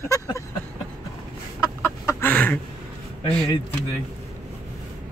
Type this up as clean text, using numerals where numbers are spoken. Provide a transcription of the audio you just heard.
I hate today.